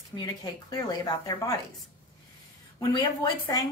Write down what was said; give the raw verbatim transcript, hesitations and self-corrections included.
Communicate clearly about their bodies. When we avoid saying